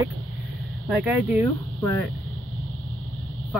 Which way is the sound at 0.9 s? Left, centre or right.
Centre.